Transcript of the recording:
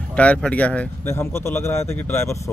Tyre फट गया है। नहीं, हमको तो लग रहा था कि ड्राइवर सो।